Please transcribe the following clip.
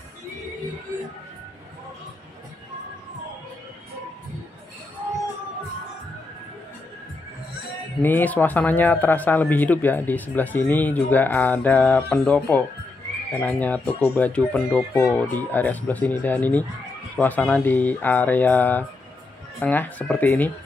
Ini suasananya terasa lebih hidup ya. Di sebelah sini juga ada pendopo, kanannya toko baju pendopo di area sebelah sini. Dan ini suasana di area tengah seperti ini.